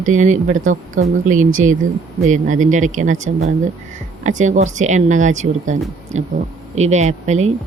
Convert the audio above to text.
ഞാൻ ഇവിടുത്തെ ഒക്കെ ഒന്ന് ക്ലീൻ ചെയ്ത് വരുന്നു. അതിന്റെ ഇടയ്ക്കാണ് അച്ഛൻ പറഞ്ഞത് അച്ഛൻ കുറച്ച് എണ്ണ കാച്ചി കൊടുക്കാൻ. അപ്പോൾ ഈ വേപ്പലയും.